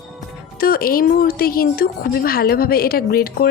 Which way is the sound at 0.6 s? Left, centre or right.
Left.